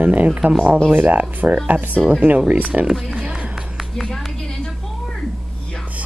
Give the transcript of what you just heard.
And come all the way back for absolutely no reason. You gotta get into porn.